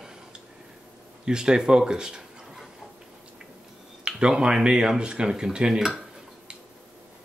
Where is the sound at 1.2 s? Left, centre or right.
Centre.